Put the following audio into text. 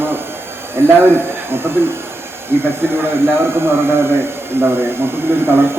എല്ലാവരും മൊത്തത്തിൽ ഈ ഫെസ്റ്റിലൂടെ എല്ലാവർക്കും അവരുടെ എന്താ പറയുക, മൊത്തത്തിലൊരു കളർഫുൾ.